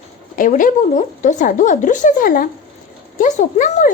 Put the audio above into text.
एवढे बोलून तो साधू अदृश्य झाला. त्या स्वप्नामुळे.